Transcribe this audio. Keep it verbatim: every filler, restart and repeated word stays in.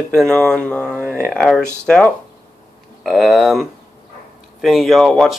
Sipping on my Irish Stout. Um, if any of y'all watch